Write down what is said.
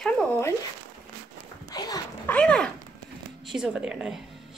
Come on. Isla, Isla! She's over there now.